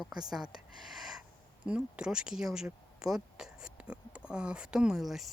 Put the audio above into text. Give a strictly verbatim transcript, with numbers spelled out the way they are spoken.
Показати. Ну, трошки я вже под, втомилась.